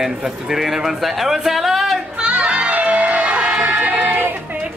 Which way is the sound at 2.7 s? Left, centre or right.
Right.